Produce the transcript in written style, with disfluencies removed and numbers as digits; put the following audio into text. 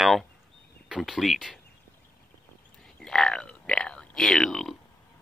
Now complete. No, no, you.